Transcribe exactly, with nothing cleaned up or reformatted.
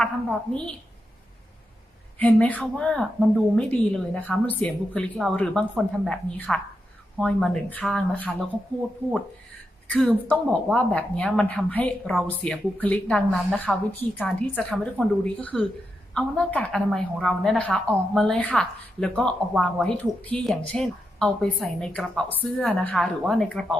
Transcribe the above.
ทำแบบนี้ เห็นไหมคะว่ามันดูไม่ดีเลยนะคะ มันเสียบุคลิกเราหรือบางคนทำแบบนี้ค่ะ ห้อยมาหนึ่งข้างนะคะ แล้วก็พูดพูด คือต้องบอกว่าแบบนี้มันทำให้เราเสียบุคลิกดังนั้นนะคะ วิธีการที่จะทำให้ทุกคนดูดีก็คือ เอาหน้ากากอนามัยของเราเนี่ยนะคะ ออกมาเลยค่ะ แล้วก็เอาวางไว้ให้ถูกที่อย่างเช่น เอาไปใส่ในกระเป๋าเสื้อนะคะ หรือว่าในกระเป๋า